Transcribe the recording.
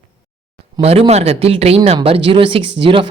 மறுமார்க்கத்தில் train number 0605.